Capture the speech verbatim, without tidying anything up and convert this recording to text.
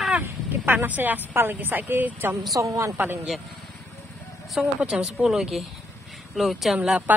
Iki panas ya aspal iki, saiki jam songoan paling ya. Songo apa jam sepuluh iki? Lho, jam delapan.